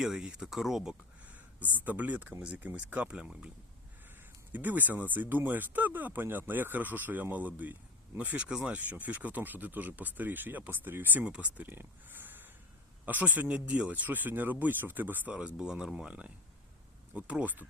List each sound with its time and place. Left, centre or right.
0.0 s speech: centre
1.8 s speech: right
4.5 s speech: right